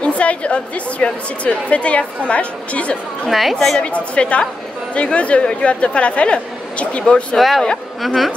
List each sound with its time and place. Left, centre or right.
0.0 s a woman's voice: left
3.3 s speech: centre
3.8 s a woman's voice: left
7.3 s speech: centre